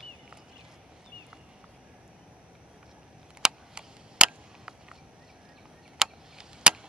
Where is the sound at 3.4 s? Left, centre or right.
Centre.